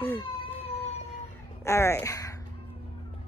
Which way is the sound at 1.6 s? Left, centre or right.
Centre.